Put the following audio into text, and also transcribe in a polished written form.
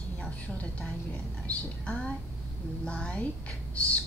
今天要说的单元呢是 I like.